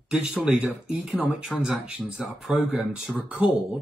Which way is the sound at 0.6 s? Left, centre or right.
Centre.